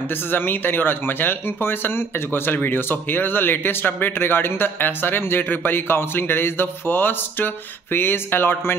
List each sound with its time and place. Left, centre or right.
0.1 s speech: left